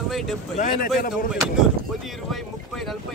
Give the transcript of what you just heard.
60, 70, 80, 90, 200, 10, 20, 30, 40.